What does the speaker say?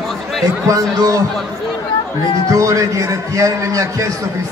E quando l'editore di RTL mi ha chiesto